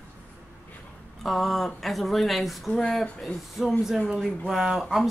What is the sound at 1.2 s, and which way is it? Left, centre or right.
Speech, centre.